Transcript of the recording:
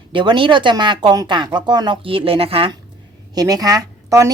เดี๋ยววันนี้เราจะมากรองกากแล้วก็น็อกยีสต์เลยนะคะ เห็นไหมคะ ตอนนี้